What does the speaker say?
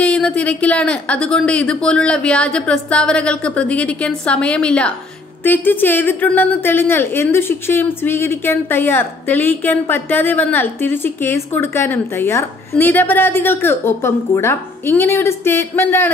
ചെയ്യുന്ന തിരക്കിലാണ്. അതുകൊണ്ട് ഇതുപോലുള്ള വ്യാജ പ്രസ്താവനകൾക്ക് പ്രതികരിക്കാൻ സമയമില്ല. തെറ്റ് ചെയ്തിട്ടുണ്ടെന്ന് തെളിഞ്ഞാൽ എന്തു ശിക്ഷയും സ്വീകരിക്കാൻ തയ്യാർ. തെളിയിക്കാൻ പറ്റാതെ വന്നാൽ തിരിച്ച് കേസ് കൊടുക്കാനും തയ്യാർ. നിരപരാധികൾക്ക് ഒപ്പം കൂടാം. ഇങ്ങനെയൊരു സ്റ്റേറ്റ്മെന്റാണ്.